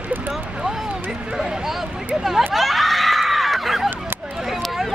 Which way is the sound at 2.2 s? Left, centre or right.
Centre.